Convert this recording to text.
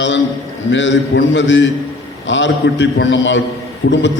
மேதி பொன்மதி ஆர்குட்டி பொன்னம்மாள் குடும்பத்தில்.